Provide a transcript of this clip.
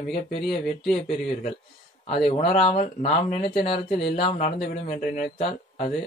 மிகப்பெரிய வெற்றியை பெறுவீர்கள். அதை உணராமல் நாம் நினைத்த நேரத்தில் எல்லாம் நடந்துவிடும் என்று நினைத்தால் அது